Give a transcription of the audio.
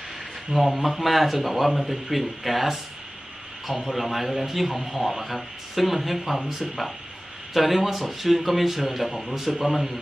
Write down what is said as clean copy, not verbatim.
งอมมากๆจนแบบว่ามันเป็นกลิ่นแก๊ส ของผลไม้แล้วที่หอมๆอะครับ ซึ่งมันให้ความรู้สึกแบบ จะเรียกว่าสดชื่นก็ไม่เชิงแต่ผมรู้สึกว่ามัน